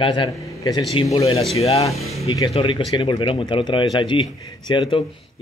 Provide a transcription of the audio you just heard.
Alcázar, que es el símbolo de la ciudad y que estos ricos quieren volver a montar otra vez allí, ¿cierto?